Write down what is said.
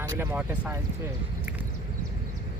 चांगल्या मोठ्या साईजचे.